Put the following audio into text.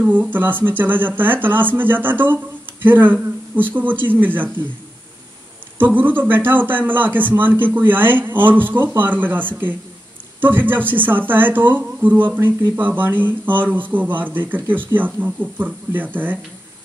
वो तलाश में चला जाता है। तलाश में जाता है तो फिर उसको वो चीज मिल जाती है। तो गुरु तो बैठा होता है मलाह के समान के कोई आए और उसको पार लगा सके। तो फिर जब शिष्य आता है तो गुरु अपनी कृपा वाणी और उसको बाहर दे करके उसकी आत्मा को ऊपर ले आता है।